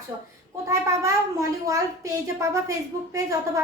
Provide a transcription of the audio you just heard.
কোথায় পাবা? মলি ওয়ার্ল্ড পেজে পাবা, ফেসবুক পেজ অথবা।